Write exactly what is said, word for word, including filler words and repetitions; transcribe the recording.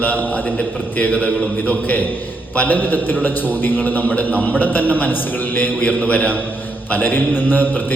അതിന്റെ പ്രത്യേകതകളും ഇതൊക്കെ പല വിധത്തിലുള്ള ചോദ്യങ്ങൾ നമ്മുടെ നമ്മുടെ തന്നെ മനസ്സുകളിൽ ഉയർന്നു വരാം. പലരിൽ നിന്ന് പ്രത്യേകിച്ച്.